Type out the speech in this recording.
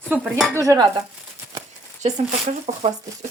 Супер, я дуже рада. Зараз вам покажу, похвастаюсь.